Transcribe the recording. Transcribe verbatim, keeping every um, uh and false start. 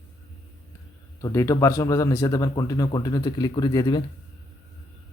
তো date of birth নিচে দেবেন কন্টিনিউ, কন্টিনিউতে ক্লিক করে দিয়ে দিবেন।